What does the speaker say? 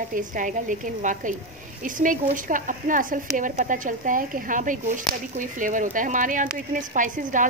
Test आएगा, लेकिन वाकई इसमें गोश्त का अपना असल फ्लेवर पता चलता है कि हाँ भाई गोश्त का भी कोई फ्लेवर होता है। हमारे यहाँ तो इतने स्पाइसेस डाल।